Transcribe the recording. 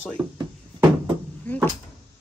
See.